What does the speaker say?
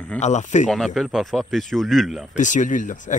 à la feuille. Qu'on appelle parfois pétiolule. En fait. Pétiolule,